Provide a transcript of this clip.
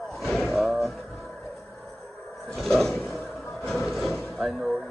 I know.